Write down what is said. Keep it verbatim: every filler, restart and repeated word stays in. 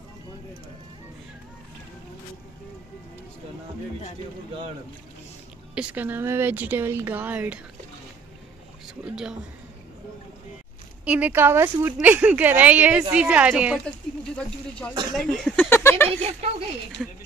इसका नाम है वेजिटेबल गार्डन। इसका नाम है वेजिटेबल गार्ड। सो जाओ। इन्हें कावा सूट नहीं करा है, ये ऐसी जा रही है। मुझे तो जूड़े। ये मेरी गिफ्ट हो गई।